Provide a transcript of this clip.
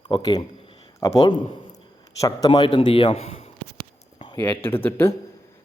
Okay, അപ്പോൾ ശക്തമായിട്ട് എന്ത് ചെയ്യാം, ഏറ്റെടുത്തിട്ട്.